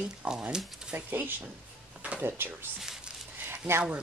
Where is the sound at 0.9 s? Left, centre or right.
Right.